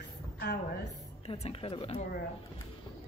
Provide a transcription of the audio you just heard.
Hours. That's incredible. For